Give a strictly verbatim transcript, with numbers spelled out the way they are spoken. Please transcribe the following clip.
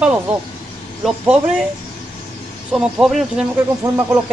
Para los dos. Los pobres somos pobres y nos tenemos que conformar con lo que